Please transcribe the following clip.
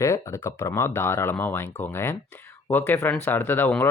அதுக்கப்புறமா தாராளமாக வாங்கிக்கோங்க. ஓகே ஃப்ரெண்ட்ஸ், அடுத்ததாக உங்களோட.